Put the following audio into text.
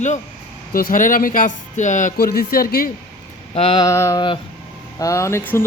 তো স্যারের আমি কাজ করে দিচ্ছি আর কি। অনেক সুন্দর।